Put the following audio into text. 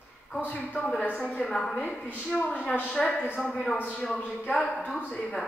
Consultant de la 5e armée, puis chirurgien-chef des ambulances chirurgicales 12 et 20.